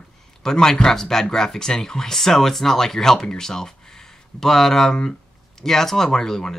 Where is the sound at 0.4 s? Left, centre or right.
Centre.